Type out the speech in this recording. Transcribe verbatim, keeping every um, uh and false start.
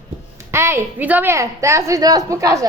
Ej, widzowie, teraz coś do was pokażę.